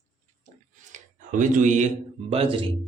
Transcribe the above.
હવે જોઈએ બાજરી.